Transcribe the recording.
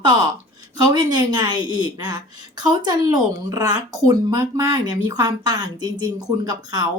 ต่อเขาเป็นยังไงอีกนะคะเขาจะหลงรักคุณมากๆเนี่ยมีความต่างจริงๆคุณกับเขา